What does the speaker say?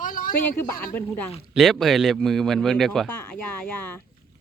เป็นหยังคือบาดเบิ่นหูดัง เล็บเอ้ย เล็บมือมันเบิ่งดีกว่า ของป้า อย่า อย่า